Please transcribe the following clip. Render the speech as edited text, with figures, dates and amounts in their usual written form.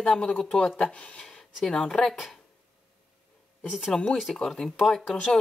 Mitään muuta kuin tuo, että siinä on rec. Ja sitten siinä on muistikortin paikka. No se on.